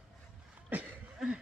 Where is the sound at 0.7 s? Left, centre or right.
Right.